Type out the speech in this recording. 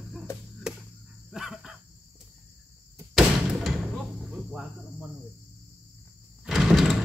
Oh, banter men kowe.